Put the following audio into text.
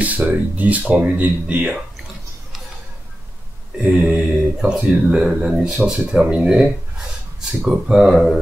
Il dit ce qu'on lui dit de dire. Et quand la mission s'est terminée, ses copains